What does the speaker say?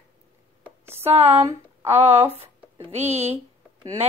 Some of the